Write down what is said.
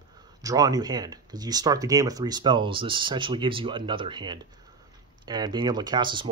Draw a new hand, because you start the game with 3 spells. This essentially gives you another hand. And being able to cast this